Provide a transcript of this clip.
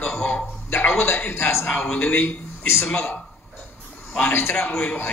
Dhaho dacwada intaas aan wadnay ismada waan ixtiraam weyn u hay.